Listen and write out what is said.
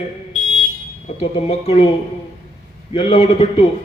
ಅಥವಾ ತಮ್ಮ ಮಕ್ಕಳು ಎಲ್ಲವನ್ನು ಬಿಟ್ಟು.